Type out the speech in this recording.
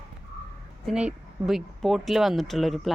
പിന്നെ ബിഗ് പോട്ടിൽ വന്നിട്ടുള്ളൊരു.